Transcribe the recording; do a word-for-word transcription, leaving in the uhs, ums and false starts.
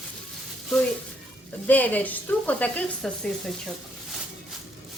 То дев'ять штук отаких сосисочок.